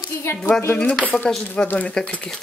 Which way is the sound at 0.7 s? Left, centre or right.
Left.